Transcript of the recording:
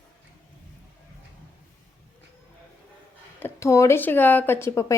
तर थोडीशी कच्ची पपई.